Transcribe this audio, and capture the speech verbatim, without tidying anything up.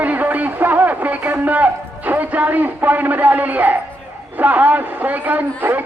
जोडी सहा second छेचाळीस point मध्ये आलेली आहे. सहा सेकंद.